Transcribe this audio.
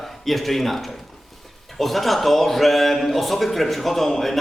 jeszcze inaczej. Oznacza to, że osoby, które przychodzą na